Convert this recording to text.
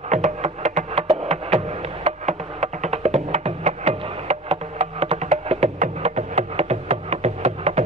(no speech)